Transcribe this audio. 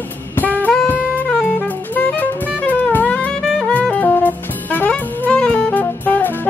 (no speech)